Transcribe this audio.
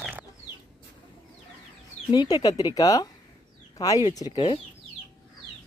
நீட்டை கத்திரிக்காய் காய் வச்சிருக்கு.